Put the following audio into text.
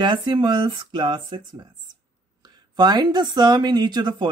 Decimals, class 6 maths. Find the sum in each of the following.